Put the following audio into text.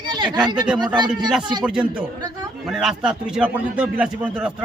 এখান থেকে মোটামুটি বিলাসী পর্যন্ত, মানে রাস্তা তুলসীরা পর্যন্ত, বিলাসী পর্যন্ত রাস্তা।